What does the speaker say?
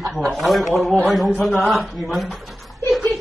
我很农村啊，你们。